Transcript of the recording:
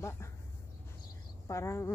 Parang